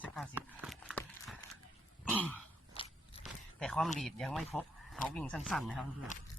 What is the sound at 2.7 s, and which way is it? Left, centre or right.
Biting, centre.